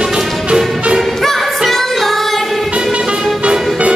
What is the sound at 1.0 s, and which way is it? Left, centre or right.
Music, centre.